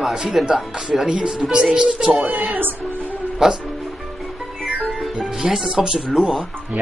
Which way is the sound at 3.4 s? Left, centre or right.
Centre.